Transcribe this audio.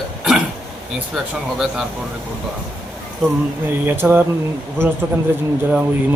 Inspection হবে, তারপর report দেওয়া হবে। তো এছাড়া উপস্বাস্থ্য কেন্দ্রে যারা ওই।